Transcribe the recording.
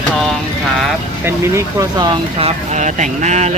ซองครับ เป็นมินิครัวซองครับแต่งหน้า